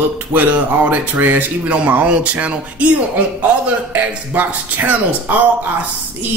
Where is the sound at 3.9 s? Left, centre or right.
Right.